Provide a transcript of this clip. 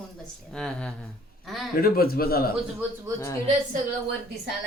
बसल्या. हा हा हा. हा. इकडे बचबच आला. बुच बुच बुच किडच सगळं वर दिसायला.